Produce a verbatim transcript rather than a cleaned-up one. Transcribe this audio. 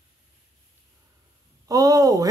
Oh,